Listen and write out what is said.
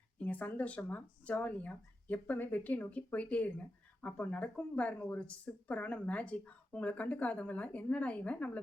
நீங்கள் சந்தோஷமாக ஜாலியாக எப்பவுமே வெற்றியை நோக்கி போயிட்டே இருங்க. அப்போ நடக்கும் பாருங்க ஒரு சூப்பரான மேஜிக். உங்களை கண்டுக்காதவங்களாம் என்னடா இவன் நம்மளை.